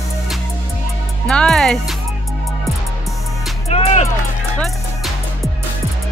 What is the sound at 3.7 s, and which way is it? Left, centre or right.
Music, left.